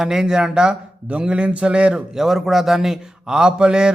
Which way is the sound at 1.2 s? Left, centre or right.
Right.